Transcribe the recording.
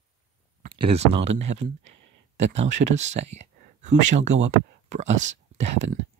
It is not in heaven that thou shouldest say, Who shall go up for us to heaven?